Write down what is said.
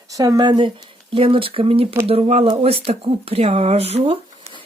Ще в мене Леночка мені подарувала ось таку пряжу.